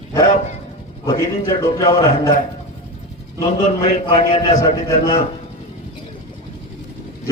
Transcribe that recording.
ह्या भगिनींच्या डोक्यावर हंडा आहे. 2-2 मैल पाणी आणण्यासाठी त्यांना.